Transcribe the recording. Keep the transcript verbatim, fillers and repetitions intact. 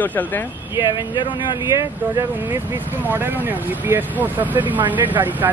ओर चलते हैं। ये एवेंजर होने वाली है, दो हज़ार उन्नीस बीस की मॉडल होने वाली है, B S four, सबसे डिमांडेड गाड़ी।